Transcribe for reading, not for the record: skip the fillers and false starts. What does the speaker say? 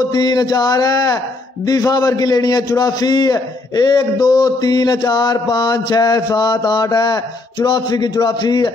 3 4 है। दिशावर की लेनी है 84। 1 2 3 4 5 6 7 8 है, 84 की 84।